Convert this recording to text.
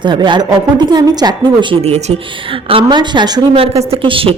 হবে। আর অপরদিকে আমি চাটনি বসিয়ে দিয়েছি। আমার শাশুড়ি মার কাছ থেকে।